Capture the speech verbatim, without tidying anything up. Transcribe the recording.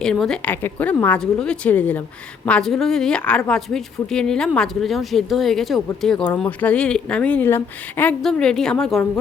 এর মধ্যে এক এক করে মাছগুলোকে ছেড়ে দিলাম। মাছগুলোকে দিয়ে আর পাঁচ মিনিট ফুটিয়ে নিলাম। মাছগুলো যখন সেদ্ধ হয়ে গেছে, ওপর থেকে গরম মশলা দিয়ে নামিয়ে নিলাম। একদম রেডি আমার গরম।